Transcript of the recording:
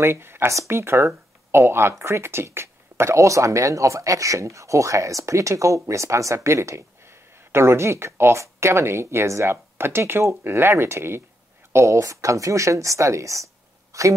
A speaker or a critic, but also a man of action who has political responsibility. The logic of governing is a particularity of Confucian studies. He.